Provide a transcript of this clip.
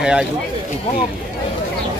Reais o quilo.